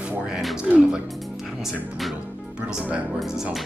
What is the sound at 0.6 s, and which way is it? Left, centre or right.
Speech, centre.